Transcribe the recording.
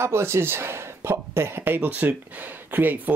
Tablet is able to create